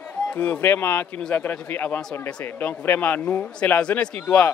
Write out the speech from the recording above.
Que vraiment qui nous a gratifié avant son décès. Donc vraiment, nous, c'est la jeunesse qui doit.